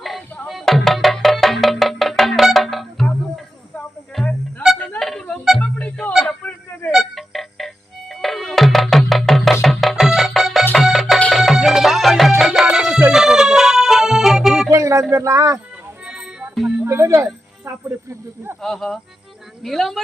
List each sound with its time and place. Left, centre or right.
0.4 s music: centre
4.2 s music: centre
5.5 s music: centre
6.9 s music: centre
14.7 s music: right
15.1 s a sound: right
16.0 s music: centre
16.8 s music: right
17.7 s music: right
18.6 s music: centre
19.6 s a sound: centre